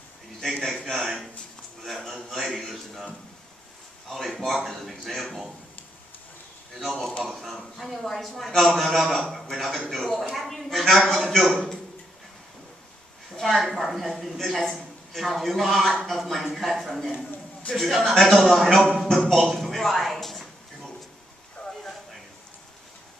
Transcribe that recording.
And you take that guy or that young lady lives in Holiday Park as an example, there's no more public comments. I know, I just want. No, no, no, no, we're not gonna do it. Well, have you We're not gonna do it. The fire department has had a lot of money cut from them. They're still not. That's a lie, don't put false information. Right. Remove it. Thank you.